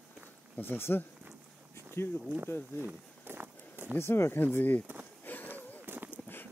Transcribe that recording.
Was sagst du? Stillroter See. Hier ist sogar kein See.